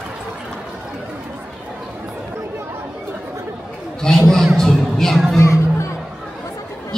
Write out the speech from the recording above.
裁判请亮分。